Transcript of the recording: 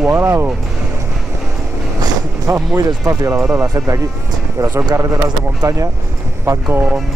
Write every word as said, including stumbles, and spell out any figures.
Cuadrado. Va muy despacio, la verdad, la gente aquí. Pero son carreteras de montaña, van con.